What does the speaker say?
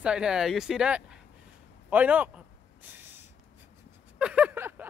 Side there, you see that? Oh no.